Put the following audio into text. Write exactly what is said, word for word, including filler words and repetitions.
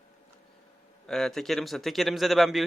Ee, tekerimize, tekerimize de ben bir